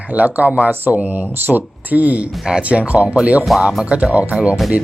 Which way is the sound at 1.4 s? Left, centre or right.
Right.